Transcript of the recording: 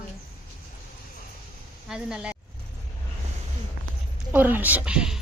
அது நல்லா. ஒரு நிமிஷம்.